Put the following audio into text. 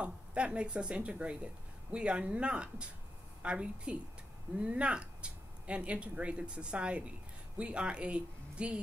That makes us integrated. We are not, I repeat, not an integrated society. We are a